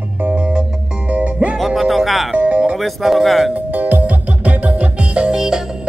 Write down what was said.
Bota pra tocar. Vamos ver se tá tocando.